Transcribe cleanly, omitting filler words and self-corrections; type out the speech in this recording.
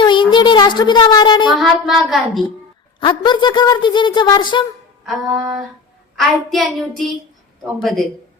ഇന്ത്യയുടെ രാഷ്ട്രപിതാവ് ആരാണ്? മഹാത്മാഗാന്ധി. അക്ബർ ചക്രവർത്തി ജനിച്ച വർഷം? 1509.